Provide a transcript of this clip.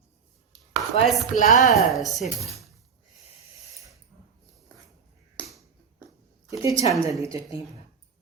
First class. हे बघा, किती छान झाली चटणी.